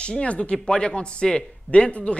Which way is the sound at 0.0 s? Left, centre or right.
Left.